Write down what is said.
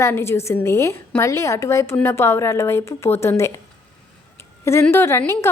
దాన్ని చూసింది, మళ్ళీ అటువైపు ఉన్న పావురాల వైపు పోతుంది. ఇదేందో రన్నింగ్.